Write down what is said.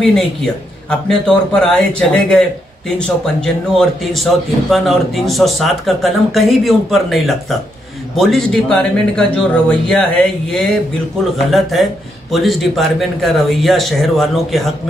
भी नहीं किया, अपने तौर पर आए चले गए। 395 और 353 और 307 का कलम कहीं भी उन पर नहीं लगता। पुलिस डिपार्टमेंट का जो रवैया है ये बिल्कुल गलत है। पुलिस डिपार्टमेंट का रवैया शहर वालों के हक में।